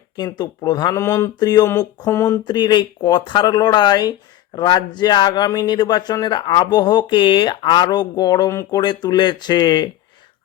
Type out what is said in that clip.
কিন্তু প্রধানমন্ত্রী ও মুখ্যমন্ত্রীর এই কথার লড়াই রাজ্যে আগামী নির্বাচনের আবহকে আরও গরম করে তুলেছে।